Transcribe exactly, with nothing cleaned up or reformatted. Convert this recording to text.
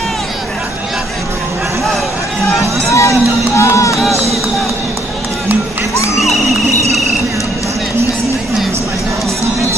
And possibly not yours. If you accidentally picked up a pair of black Beats headphones by accident,